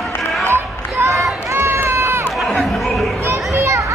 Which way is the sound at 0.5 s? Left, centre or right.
Right.